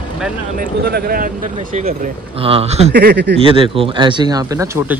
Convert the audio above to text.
मेरे को तो लग रहा है अंदर नशे कर रहे हैं। हाँ ये देखो ऐसे यहाँ पे ना छोटे।